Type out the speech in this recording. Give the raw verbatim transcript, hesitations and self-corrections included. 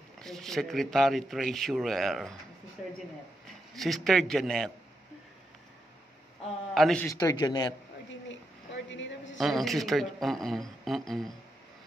Secretary Treasurer. Sister Jeanette. Sister Janet. Uh, Ano Sister Janet? Coordinate, coordinator Sister Mm, Sister, mm mm mm.